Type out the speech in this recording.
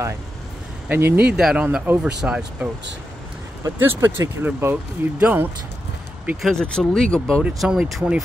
And you need that on the oversized boats. But this particular boat, you don't, because it's a legal boat. It's only 20.